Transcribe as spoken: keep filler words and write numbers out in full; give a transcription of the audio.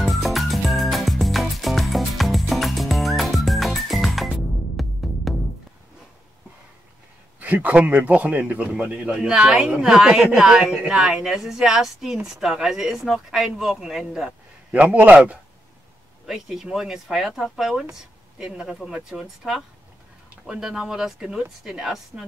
Willkommen im Wochenende, würde Manuela jetzt Nein, sagen. Nein, nein, nein. Es ist ja erst Dienstag, also ist noch kein Wochenende. Wir haben Urlaub. Richtig, morgen ist Feiertag bei uns, den Reformationstag. Und dann haben wir das genutzt, den ersten und